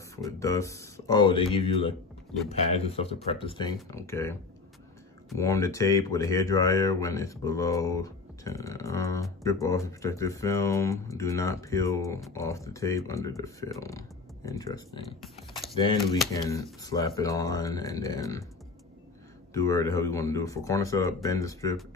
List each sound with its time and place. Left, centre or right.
0.1 s speech: centre
14.9 s speech: centre
15.7 s speech: centre
19.5 s speech: centre